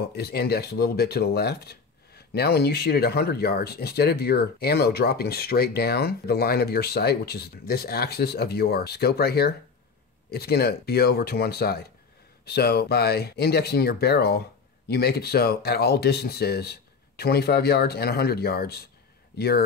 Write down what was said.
is indexed a little bit to the left. Now when you shoot at 100 yards, instead of your ammo dropping straight down the line of your sight, which is this axis of your scope right here, it's gonna be over to one side. So by indexing your barrel, you make it so at all distances, 25 yards and 100 yards, your